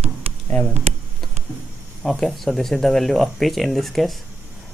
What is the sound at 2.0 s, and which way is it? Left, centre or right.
Speech, centre.